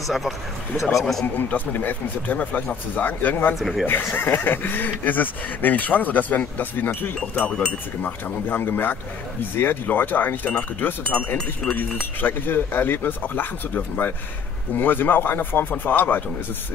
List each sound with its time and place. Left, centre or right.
0.0 s a man's voice: centre
1.2 s speech: left
3.5 s a man's voice: centre
4.1 s speech: left
8.0 s speech: left
12.0 s speech: left